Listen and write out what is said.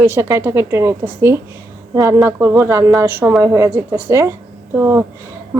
এসে কাইটা কেটে নিতেছি, রান্না করব, রান্নার সময় হয়ে যেতেছে। তো।